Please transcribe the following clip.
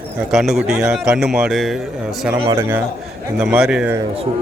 கன்றுக்குட்டிங்க, கன்று மாடு, சென மாடுங்க, இந்த மாதிரி.